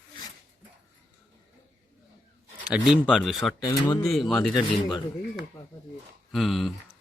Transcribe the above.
আর ডিম পারবে শর্ট টাইমের মধ্যে, মাদিটা ডিম পারবে। হুম।